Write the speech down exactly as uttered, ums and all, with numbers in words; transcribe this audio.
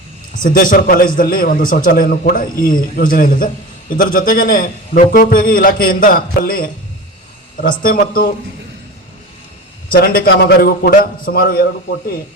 ಸಿದ್ದೇಶ್ವರ ಕಾಲೇಜಲ್ಲಿ ಒಂದು ಶೌಚಾಲಯವನ್ನು ಕೂಡ ಈ ಯೋಜನೆಯಲ್ಲಿದೆ. ಇದರ ಜೊತೆಗೇನೆ ಲೋಕೋಪಯೋಗಿ ಇಲಾಖೆಯಿಂದ ಅಲ್ಲಿ ರಸ್ತೆ ಮತ್ತು ಚರಂಡಿ ಕಾಮಗಾರಿಗೂ ಕೂಡ ಸುಮಾರು ಎರಡು ಕೋಟಿ.